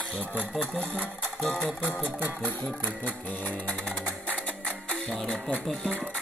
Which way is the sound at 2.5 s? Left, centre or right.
Left.